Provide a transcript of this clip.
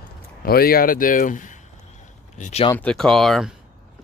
All you gotta do is jump the car.